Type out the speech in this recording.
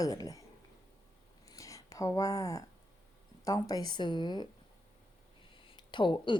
ปิดเลย เพราะว่า ต้องไปซื้อ โถอึ